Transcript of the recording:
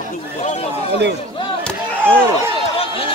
Alo.